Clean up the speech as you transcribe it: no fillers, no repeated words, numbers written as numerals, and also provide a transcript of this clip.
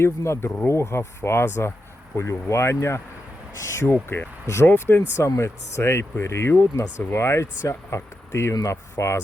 Активна друга фаза полювання щуки. Жовтень, саме цей період називається активна фаза.